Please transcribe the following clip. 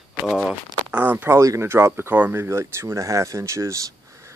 I'm probably going to drop the car maybe like 2.5 inches.